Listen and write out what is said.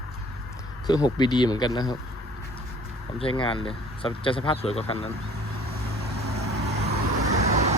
เครื่อง 6 BD เหมือนกันนะครับ ผมใช้งานเลย จะสภาพสวยกว่าคันนั้น